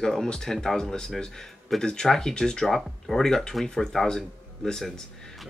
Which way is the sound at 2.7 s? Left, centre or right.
Centre.